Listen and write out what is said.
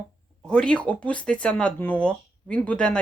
Горіх опуститься на дно, він буде на